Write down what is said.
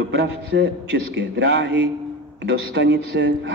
Dopravce České dráhy do stanice.